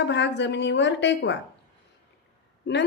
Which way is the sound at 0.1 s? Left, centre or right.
Left.